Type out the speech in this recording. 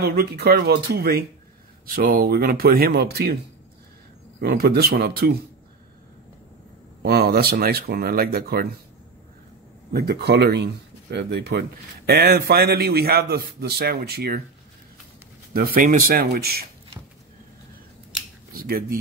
A rookie card of Altuve. So we're going to put him up too. We're going to put this one up too. Wow, that's a nice one. I like that card. I like the coloring that they put. And finally, we have the sandwich here. The famous sandwich. Let's get the